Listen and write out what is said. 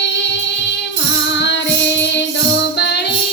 મારે દોબળી.